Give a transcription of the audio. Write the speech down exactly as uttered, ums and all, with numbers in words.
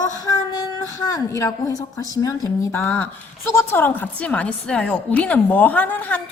하는 한이라고 해석하시면 됩니다. 숙어처럼 같이 많이 쓰여요. 우리는 뭐 하는 한.